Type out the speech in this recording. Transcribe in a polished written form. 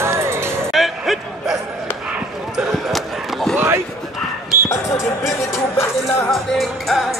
I took the Billy to back in the hot and.